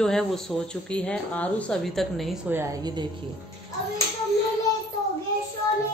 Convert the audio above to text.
जो है वो सो चुकी है, आरुष अभी तक नहीं सोया है। ये देखिए। अभी तो मैं लेट हो गया सोने।